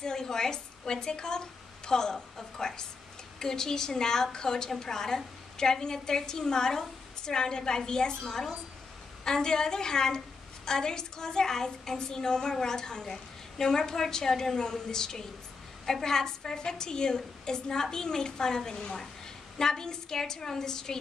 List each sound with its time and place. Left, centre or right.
0.0 s a woman's voice: centre